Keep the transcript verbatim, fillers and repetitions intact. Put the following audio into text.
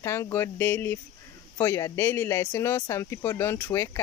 Thank God daily for your daily lives. You know, some people don't wake